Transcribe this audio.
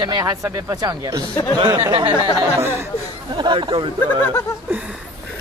Będziemy jechać sobie pociągiem. Tak, trochę.